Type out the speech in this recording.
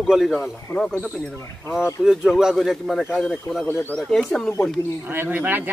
गली रहल। कोनो कहबे कइने रहा। हां, तू ये जहुआ गली कि माने का जाने कोना गली धरे। यही से हम बढ़ गेनी। बड़ा।